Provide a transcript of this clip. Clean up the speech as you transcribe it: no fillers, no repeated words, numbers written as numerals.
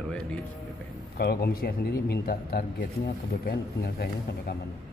RW di BPN. Kalau komisinya sendiri minta targetnya ke BPN penyelesaiannya sampai kapan?